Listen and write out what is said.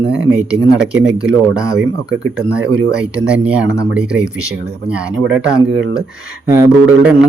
Mating നടക്കുകയും egg ലോഡാവുകയും ഒക്കെ കിട്ടുന്ന ഒരു ഐറ്റം തന്നെയാണ് നമ്മുടെ ഈ ക്രേ ഫിഷുകൾ. അപ്പോൾ ഞാനിവിടെ ടാങ്കുകളിൽ ബ്രൂഡുകളുടെ എണ്ണം